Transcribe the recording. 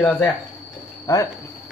Là rẻ. Đấy.